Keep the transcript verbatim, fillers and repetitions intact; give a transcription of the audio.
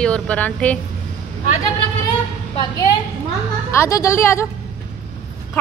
और परांठे। आजा प्रखर, भागे। आजा जल्दी आजा।